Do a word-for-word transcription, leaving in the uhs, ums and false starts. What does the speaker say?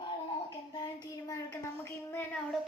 നമുക്ക് എന്തായാലും തീരുമാനമെടുക്കാം. നമുക്ക് ഇന്ന് തന്നെ അവിടെ.